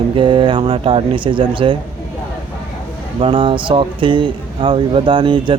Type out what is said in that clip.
કેમ કે હમણાં ટાઢની સિઝન છે, પણ શોખથી આવી બધાની ઇજ્જત.